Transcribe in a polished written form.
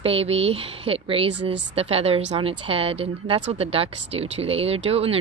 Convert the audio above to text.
Baby, it raises the feathers on its head, and that's what the ducks do too. They either do it when they're